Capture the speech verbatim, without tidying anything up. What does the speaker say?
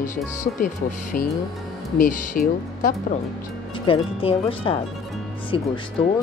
Super fofinho, mexeu, tá pronto. Espero que tenha gostado. Se gostou,